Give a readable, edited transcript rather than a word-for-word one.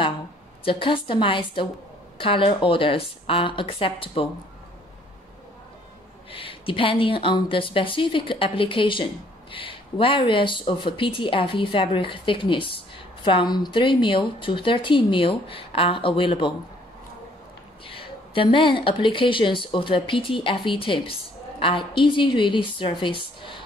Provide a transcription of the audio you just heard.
The customized color orders are acceptable. Depending on the specific application, various of PTFE fabric thickness from 3 mil to 13 mil are available. The main applications of the PTFE tapes are easy release surface.